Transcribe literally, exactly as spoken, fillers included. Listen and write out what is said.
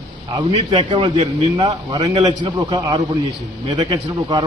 అవినీతి అక్రమాలు జరిగింది. నిన్న వరంగల్ వచ్చినప్పుడు ఒక ఆరోపణ చేసింది, మెదక్ వచ్చినప్పుడు ఒక ఆరోపణ.